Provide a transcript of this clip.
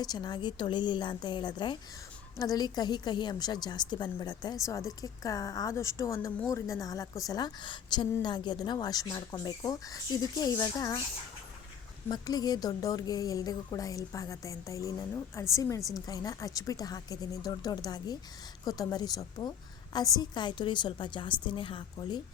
ಚೆನ್ನಾಗಿ ತೊಳಿಲಿಲ್ಲ ಅಂತ ಹೇಳಿದ್ರೆ ಅದರಲ್ಲಿ ಕಹಿ ಕಹಿ ಅಂಶ ಜಾಸ್ತಿ ಬಂದುಬಿಡುತ್ತೆ. ಸೊ ಅದಕ್ಕೆ ಆದಷ್ಟು ಒಂದು 3ರಿಂದ 4 ಸಲ ಚೆನ್ನಾಗಿ ಅದನ್ನು ವಾಶ್ ಮಾಡ್ಕೊಬೇಕು. ಇದಕ್ಕೆ ಇವಾಗ ಮಕ್ಕಳಿಗೆ, ದೊಡ್ಡವ್ರಿಗೆ ಎಲ್ರಿಗೂ ಕೂಡ ಹೆಲ್ಪ್ ಆಗುತ್ತೆ ಅಂತ ಇಲ್ಲಿ ನಾನು ಹಸಿಮೆಣಸಿನ್ಕಾಯಿನ ಹಚ್ಬಿಟ್ಟು ಹಾಕಿದ್ದೀನಿ ದೊಡ್ಡ ದೊಡ್ಡದಾಗಿ. ಕೊತ್ತಂಬರಿ ಸೊಪ್ಪು, ಹಸಿ ಕಾಯಿ ತುರಿ ಸ್ವಲ್ಪ ಜಾಸ್ತಿನೇ ಹಾಕ್ಕೊಳ್ಳಿ.